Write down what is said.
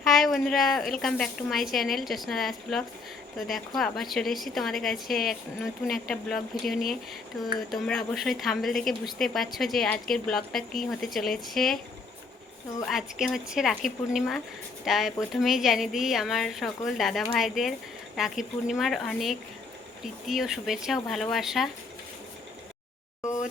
High বন্ধুরা, welcome back to my channel Jyotsna Das blogs. তো দেখো, আবার চলে এসেছি তোমাদের কাছে এক নতুন একটা ব্লগ ভিডিও নিয়ে। তো তোমরা অবশ্যই থাম্বনেল দেখে বুঝতে পারছো যে আজকের ব্লগটা কী হতে চলেছে। তো আজকে হচ্ছে রাখি পূর্ণিমা। তাই প্রথমেই জানিয়ে দিই আমার সকল দাদা ভাইদের রাখি পূর্ণিমার অনেক প্রীতি ও শুভেচ্ছা ও ভালোবাসা। তো।